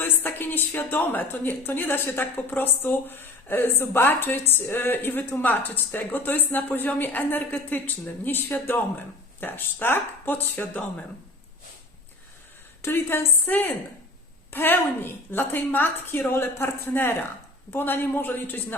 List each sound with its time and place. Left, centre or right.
0.0 s a sound: left
0.8 s speech: left
12.8 s speech: left